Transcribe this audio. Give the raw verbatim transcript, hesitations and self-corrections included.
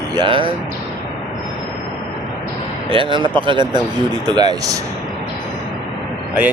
Ayan. Ayan ang napakagandang view dito, guys. Ayan.